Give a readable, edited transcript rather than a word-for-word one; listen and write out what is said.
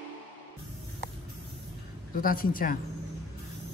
Chúng ta xin chào.